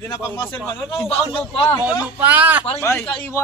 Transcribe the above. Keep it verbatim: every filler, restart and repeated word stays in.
Hindi na pang muscle man. Ibaon mo pa. Ibaon mo pa. Para hindi ka iwan.